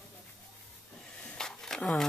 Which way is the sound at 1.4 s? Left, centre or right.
Centre.